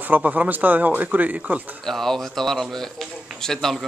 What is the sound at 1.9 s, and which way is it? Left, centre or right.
A man's voice, centre.